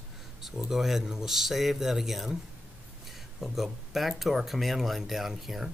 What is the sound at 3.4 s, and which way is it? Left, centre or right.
Speech, centre.